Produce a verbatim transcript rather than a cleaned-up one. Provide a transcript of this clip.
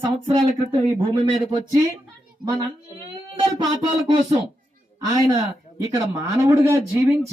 సంవత్సరాల క్రితం ఈ భూమి మీదకి వచ్చి మనందరి పాపాల కోసం ఆయన ఇక్కడ మానవుడిగా జీవించి.